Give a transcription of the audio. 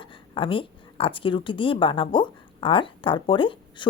আমি আজকে রুটি দিয়েই বানাবো। আর তারপরে।